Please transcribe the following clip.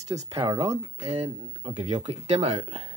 Just power it on and I'll give you a quick demo.